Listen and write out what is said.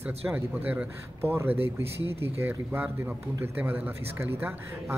Di poter porre dei quesiti che riguardino appunto il tema della fiscalità.